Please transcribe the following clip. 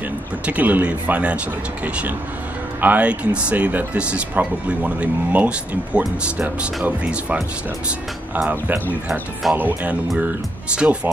Particularly financial education. I can say that this is probably one of the most important steps of these 5 steps that we've had to follow, and we're still following.